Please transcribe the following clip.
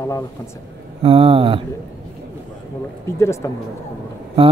Алаалыккын сөп. Биирдэ станнулар.